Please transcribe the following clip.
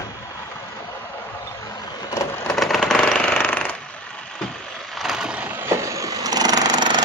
(no speech)